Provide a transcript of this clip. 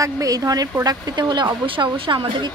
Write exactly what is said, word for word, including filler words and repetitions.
লাগবে। এই ধরনের প্রোডাক্ট পেতে হলে অবশ্যই অবশ্যই আমাদেরকে।